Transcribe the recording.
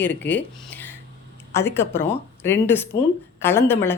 இருக்குது. அதுக்கப்புறம் 2 ஸ்பூன் கலந்த மிளகாய்.